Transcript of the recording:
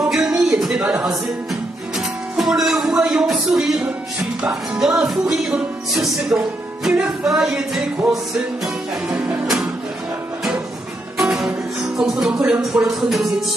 Guenille était mal rasé. En le voyant sourire, je suis parti d'un fou rire. Sur ses dents, une faille était coincée. Comprenant que l'un pour l'autre nous étions.